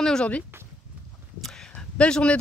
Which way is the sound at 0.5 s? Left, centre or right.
Right.